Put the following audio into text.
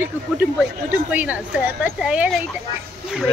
கூட்டும் போய் நான் செம டயர்ட் ஆயிட்டேன்.